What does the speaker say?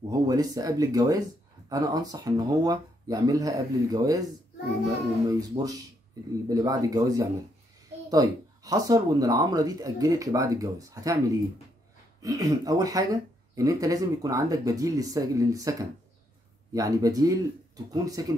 وهو لسه قبل الجواز، أنا انصح ان هو يعملها قبل الجواز وما يصبرش اللي بعد الجواز يعملها. طيب حصل وان العمرة دي اتأجلت لبعد الجواز، هتعمل إيه؟ أول حاجة ان انت لازم يكون عندك بديل للسكن، يعني بديل تكون ساكن.